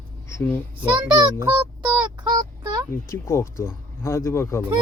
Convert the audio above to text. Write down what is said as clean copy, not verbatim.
Şunu Sen de gönder. Kalktı kalktı. Kim korktu? Hadi bakalım.